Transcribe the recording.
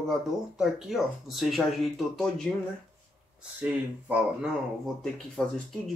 Jogador tá aqui, ó. Você já ajeitou todinho, né? Você fala, não, eu vou ter que fazer isso tudo de